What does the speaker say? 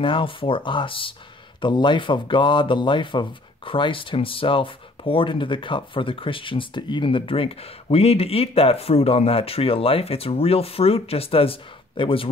Now for us, the life of God, the life of Christ himself, poured into the cup for the Christians to eat and to drink. We need to eat that fruit on that tree of life. It's real fruit, just as it was.